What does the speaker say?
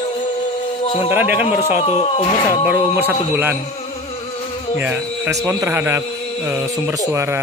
Sementara dia kan baru umur 1 bulan. Ya, respon terhadap sumber suara.